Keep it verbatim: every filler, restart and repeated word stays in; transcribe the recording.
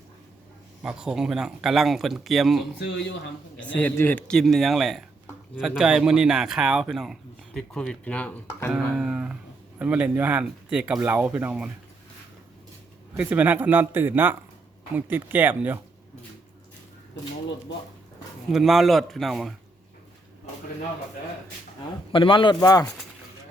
มาคงพี่น้องกำลังเพิ่นเกียม ผมซื้ออยู่หำ สิเฮ็ดอยู่เฮ็ดกินอิหยังแหละสะจอยมื้อนี้หน้าขาวพี่น้อง ติดโควิดพี่น้องกัน อ่ามันมาเล่นอยู่หั่นเจกับเหลาพี่น้องมันคือสิเป็นฮักก็นอนตื่นเนาะมึงติดแก้มอยู่ เพิ่นเมารถบ่ มันเมารถพี่น้องมัน เอาไปนอกก่อนเด้อ มันเมารถบ่